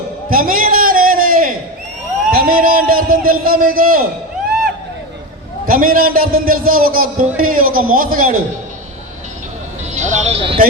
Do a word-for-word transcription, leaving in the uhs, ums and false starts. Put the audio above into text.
కమీనా నేనే. కమీనా అంటే అర్థం తెలుసా మీకు? కమీనా అంటే అర్థం తెలుసా? ఒక ద్రోహి, ఒక మోసగాడు.